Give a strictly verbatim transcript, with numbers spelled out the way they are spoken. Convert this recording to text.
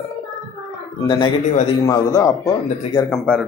இந்த நெகட்டிவ் அதிகமாகுதோ அப்போது இந்த ட்ரிகர் கம்பேரட்டர்.